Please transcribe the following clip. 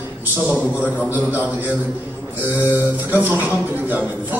مصطفى مبارك عامله له دعم جامد، فكان فرحان باللي بيعمله.